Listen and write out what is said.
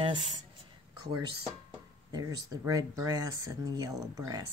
Of course, there's the red brass and the yellow brass.